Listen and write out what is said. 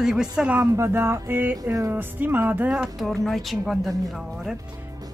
Di questa lampada è stimata attorno ai 50.000 ore.